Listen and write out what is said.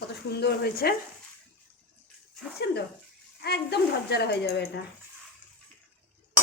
কত সুন্দর হয়েছে, দেখছেন তো? একদম ঝরঝরা হয়ে যাবে এটা।